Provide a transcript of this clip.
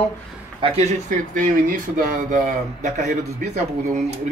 Aqui a gente tem o início da carreira dos Beatles, né? O